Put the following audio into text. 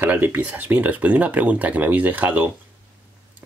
Canal de Piezas. Bien, respondí una pregunta que me habéis dejado.